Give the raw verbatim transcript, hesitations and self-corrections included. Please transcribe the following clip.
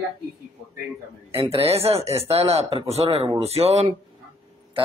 Y Xicoténcatl, me dice. Entre esas está la Precursora de la Revolución, está